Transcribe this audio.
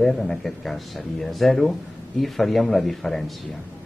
En aquest cas seria 0, i faríem la diferència.